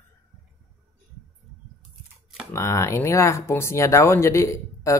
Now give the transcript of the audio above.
Nah, inilah fungsinya daun. Jadi